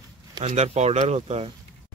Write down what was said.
अंदर पाउडर होता है।